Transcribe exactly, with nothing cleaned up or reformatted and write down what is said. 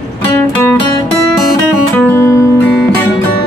(no speech)